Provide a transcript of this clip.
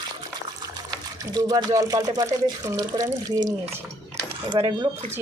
দুবার জল পাল্টে পাল্টে বেশ সুন্দর করে আমি ধুয়ে নিয়েছি। এবার এগুলো কুচিয়ে।